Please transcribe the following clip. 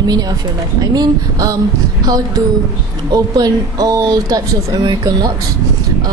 Minute of your life. I mean, how to open all types of American locks.